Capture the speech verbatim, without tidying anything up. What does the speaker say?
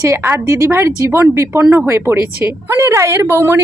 আর দিদিভাইয়ের জীবন বিপন্ন হয়ে পড়েছে। মানে রায়ের বৌমনি।